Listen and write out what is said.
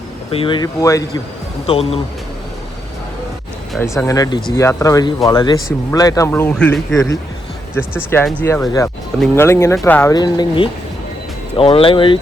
അപ്പോൾ ഈ വഴി പോവായിരിക്കും എന്ന് തോന്നുന്നു ഗൈസ്. അങ്ങനെ ഡിജി യാത്ര വഴി വളരെ സിമ്പിളായിട്ട് നമ്മൾ ഉള്ളിൽ കയറി ജസ്റ്റ് സ്കാൻ ചെയ്യാൻ വരിക. അപ്പം നിങ്ങളിങ്ങനെ ട്രാവൽ ചെയ്യുന്നുണ്ടെങ്കിൽ ഓൺലൈൻ വഴി.